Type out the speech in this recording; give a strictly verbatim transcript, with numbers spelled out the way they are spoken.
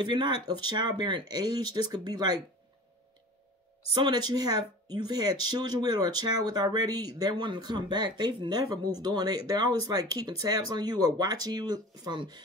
If you're not of childbearing age, this could be like someone that you have, you've had children with or a child with already. They're wanting to come back. They've never moved on. They, they're always like keeping tabs on you or watching you from